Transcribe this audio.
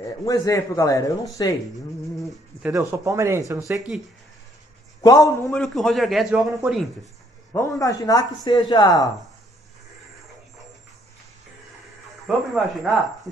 Um exemplo, galera, eu não sei, entendeu? Eu sou palmeirense, eu não sei qual o número que o Roger Guedes joga no Corinthians. Vamos imaginar que seja... Vamos imaginar que